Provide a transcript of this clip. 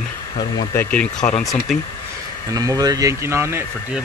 I don't want that getting caught on something. And I'm over there yanking on it for dear